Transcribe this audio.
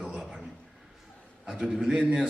Лапами. От удивления.